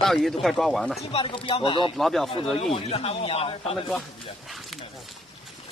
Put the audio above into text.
大鱼都快抓完了，我跟我老表负责运鱼，他们抓。